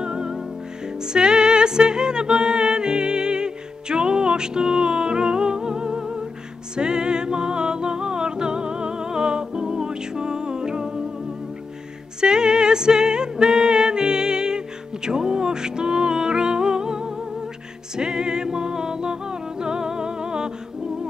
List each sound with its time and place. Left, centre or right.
0.0 s music: right
12.2 s music: right